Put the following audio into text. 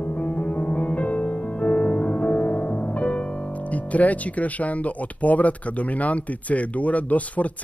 I treći crescendo od povratka dominante C dura do sforcenda.